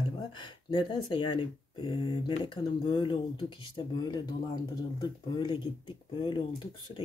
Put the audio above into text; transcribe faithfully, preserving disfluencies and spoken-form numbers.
Nedense yani e, Melek Hanım böyle olduk, işte böyle dolandırıldık, böyle gittik, böyle olduk sürekli.